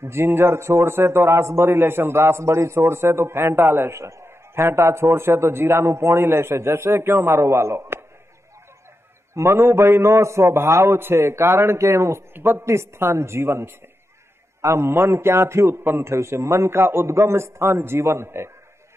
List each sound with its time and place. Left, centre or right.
0.0 s a man's voice: right
9.3 s a man's voice: right